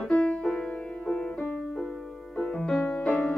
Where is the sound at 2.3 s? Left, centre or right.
Centre.